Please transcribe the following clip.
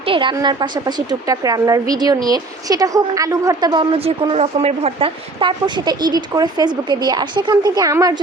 রান্নার পাশাপাশি টুকটাক রান্নার ভিডিও নিয়ে, সেটা হোক আলু ভর্তা বা অন্য যে কোনো রকমের ভর্তা, তারপর সেটা এডিট করে ফেসবুকে দিয়ে, আর সেখান থেকে আমার।